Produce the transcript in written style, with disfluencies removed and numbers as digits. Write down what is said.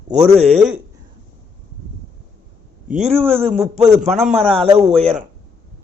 ஒரு 20-30 பனைமரம் அளவு உயரம்.